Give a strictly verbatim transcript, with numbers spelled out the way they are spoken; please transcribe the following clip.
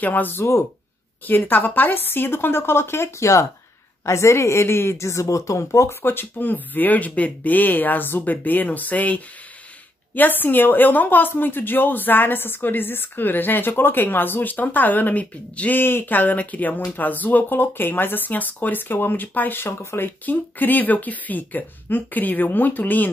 Que é um azul que ele tava parecido quando eu coloquei aqui, ó. Mas ele, ele desbotou um pouco, ficou tipo um verde bebê, azul bebê, não sei. E assim, eu, eu não gosto muito de ousar nessas cores escuras, gente. Eu coloquei um azul de tanta Ana me pedir, que a Ana queria muito azul, eu coloquei. Mas assim, as cores que eu amo de paixão, que eu falei, que incrível que fica. Incrível, muito lindo.